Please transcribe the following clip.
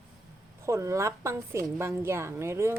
ผลลัพธ์บางสิ่งบางอย่างในเรื่อง